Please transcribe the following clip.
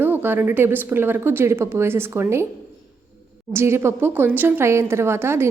ఒక 2 టేబుల్ స్పూన్ల వరకు జీడిపప్పు వేసేసుకోండి. జీడిపప్పు కొంచెం ఫ్రై అయిన తర్వాత.